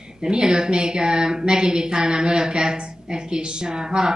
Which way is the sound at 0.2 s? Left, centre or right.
Centre.